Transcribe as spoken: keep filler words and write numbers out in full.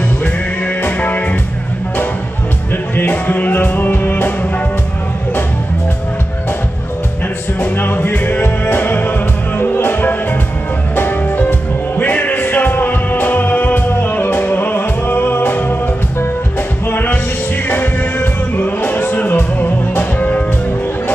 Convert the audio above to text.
Away, the days go long, and soon I'll hear winter song. But I miss you most of all.